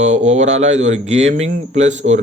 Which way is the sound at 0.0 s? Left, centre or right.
Right.